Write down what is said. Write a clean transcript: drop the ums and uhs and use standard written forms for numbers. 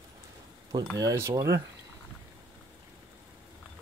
Put in the ice water.